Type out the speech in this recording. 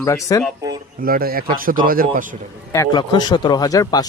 রাখছেন? লট 1,17,500 টাকা। 1,17,500।